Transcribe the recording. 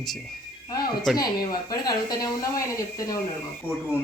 వచ్చినాయి. మేము ఎప్పటికీ అడుగుతూనే ఉన్నాము, ఆయన చెప్తూనే ఉన్నాడు మాకు. కోర్టు.